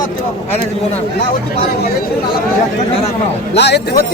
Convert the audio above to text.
না।